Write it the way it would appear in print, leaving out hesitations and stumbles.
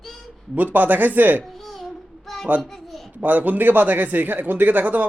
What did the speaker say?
ভূত পা দেখাইছে? পা কোন দিকে পা দেখাইছে? এখানে কোন দিকে দেখো তো।